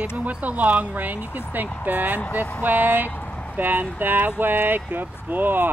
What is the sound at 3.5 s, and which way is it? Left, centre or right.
Speech, right.